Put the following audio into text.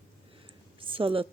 Salata.